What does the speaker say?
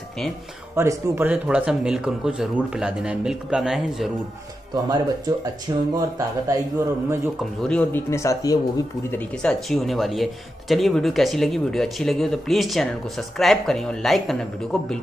सकते हैं। और इसके ऊपर से थोड़ा सा मिल्क उनको ज़रूर पिला देना है, मिल्क पिलाना है ज़रूर, तो हमारे बच्चों अच्छे होंगे और ताकत आएगी और उनमें जो कमज़ोरी और वीकनेस आती है वो भी पूरी तरीके से अच्छी होने वाली है। तो चलिए, वीडियो कैसी लगी, वीडियो अच्छी लगी हो तो प्लीज़ चैनल को सब्सक्राइब करें और लाइक करना वीडियो को बिल्कुल।